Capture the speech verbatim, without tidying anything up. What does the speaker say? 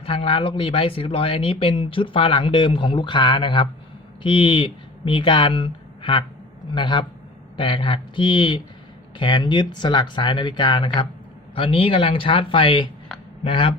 ทางร้านล็อกรีไบค์เสร็จเรียบร้อย อันนี้เป็นชุดฝาหลังเดิมของลูกค้านะครับ ที่มีการหักนะครับ แตกหักที่ แขนยึดสลักสายนาฬิกานะครับ ตอนนี้กำลังชาร์จไฟ นะครับ